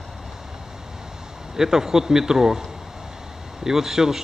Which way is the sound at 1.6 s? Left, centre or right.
Centre.